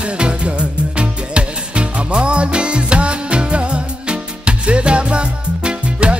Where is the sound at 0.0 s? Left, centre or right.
Right.